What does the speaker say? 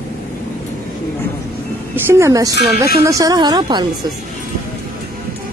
İşimlə məşğulam. Vətəndaşları hara aparmısınız?